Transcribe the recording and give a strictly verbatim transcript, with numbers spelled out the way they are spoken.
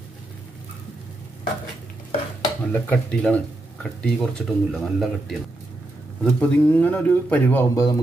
നല്ല കട്ടിയിലാണ്, കട്ടി കുറച്ചിട്ടൊന്നുമില്ല, നല്ല കട്ടിയാണ്. അതിപ്പോൾ ഇതിങ്ങനെ ഒരു പരിവാകുമ്പോൾ നമുക്ക്.